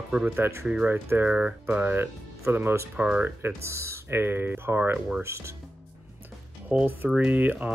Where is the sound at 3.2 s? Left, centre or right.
Right.